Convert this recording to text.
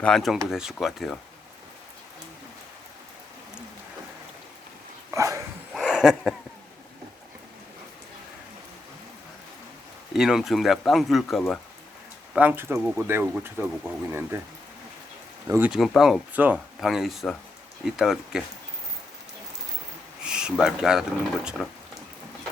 반 정도 됐을 것 같아요. 이놈 지금 내가 빵 줄까봐 빵 쳐다보고 내 얼굴 쳐다보고 하고 있는데 여기 지금 빵 없어. 방에 있어. 이따가 줄게. 씨, 맑게 알아듣는 것처럼.